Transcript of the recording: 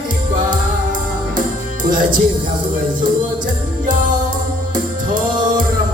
ดีกว่า มืออาชีพครับมืออาชีพ ตัวฉันยอมทร